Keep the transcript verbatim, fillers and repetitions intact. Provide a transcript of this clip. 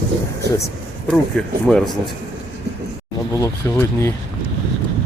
Щось руки мерзнуть. Треба було б сьогодні.